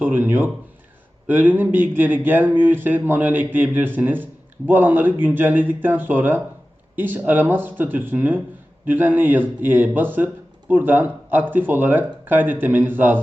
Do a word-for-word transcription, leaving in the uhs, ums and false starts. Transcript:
Sorun yok. Öğrenim bilgileri gelmiyor ise manuel ekleyebilirsiniz. Bu alanları güncelledikten sonra iş arama statüsünü düzenleye basıp buradan aktif olarak kaydet demeniz lazım.